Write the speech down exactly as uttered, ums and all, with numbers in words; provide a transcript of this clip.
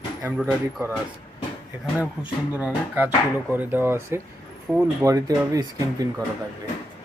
Embroidery করা আছে। এখানেও খুব সুন্দরভাবে কাজগুলো করে দেওয়া আছে। ফুল বডিতে ভাবে স্ক্রিন প্রিন্ট করা থাকবে।